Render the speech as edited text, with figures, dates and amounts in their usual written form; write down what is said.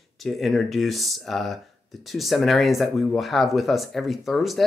To introduce the two seminarians that we will have with us every Thursday.